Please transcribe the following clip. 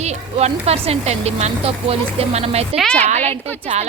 1% అండి మనతో పోలిస్తే. మనమైతే చాలా అంటే చాలా.